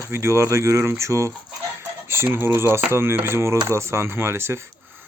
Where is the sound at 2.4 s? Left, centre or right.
Right.